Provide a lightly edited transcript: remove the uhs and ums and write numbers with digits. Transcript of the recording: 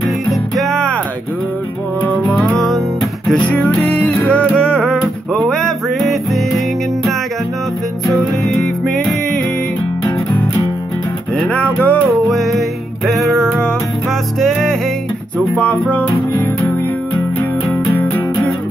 Be the guy, good woman, 'cause you deserve, oh, everything, and I got nothing, so leave me and I'll go away. Better off if I stay so far from you, you, you, you, you.